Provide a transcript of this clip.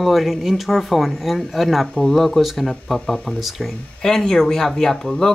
Loading into our phone, and an Apple logo is going to pop up on the screen. And here we have the Apple logo.